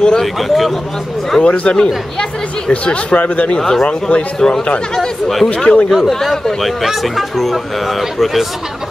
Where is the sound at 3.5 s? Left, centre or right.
Centre.